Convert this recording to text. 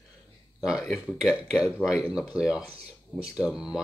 That if we get it right in the playoffs, we still